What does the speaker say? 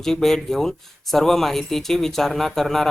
भेट घेऊन सर्व माहितीची विचारणा करणार.